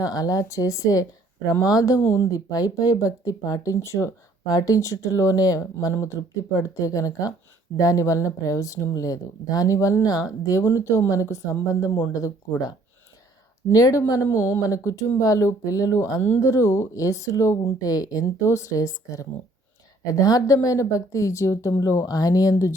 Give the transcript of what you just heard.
అలా చేసే ప్రమాదం ఉంది. పై పై భక్తి పాటించుటలోనే మనము తృప్తి పడితే కనుక దానివలన ప్రయోజనం లేదు. దానివలన దేవునితో మనకు సంబంధం ఉండదు కూడా. నేడు మనము మన కుటుంబాలు, పిల్లలు అందరూ యేసులో ఉంటే ఎంతో శ్రేయస్కరము. యథార్థమైన భక్తి జీవితంలో ఆయన యందు.